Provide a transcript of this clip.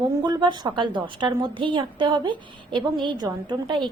মঙ্গলবার সকাল 10টার মধ্যেই আঁকতে হবে এবং এই যন্ত্রমটা।